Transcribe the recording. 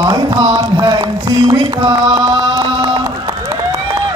ายทานแห่งชีวิตครับ